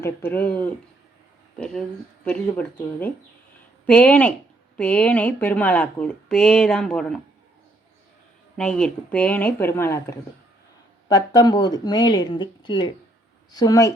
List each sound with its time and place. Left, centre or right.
0.0 s speech: centre
8.5 s speech: centre